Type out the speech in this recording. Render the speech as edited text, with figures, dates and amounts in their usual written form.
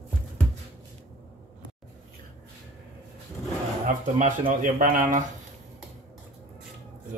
After mashing out your banana, you